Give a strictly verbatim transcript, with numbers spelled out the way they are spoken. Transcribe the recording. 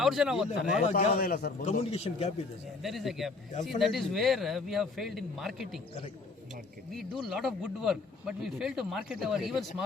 ಜನ ಓದ್ತಾರೆ? ಇಲ್ಲ sir. Communication gap ಇದೆ sir. There is a gap. See, that is where uh, we have failed in marketing. Correct. We do lot of good work, but we fail to market our even small.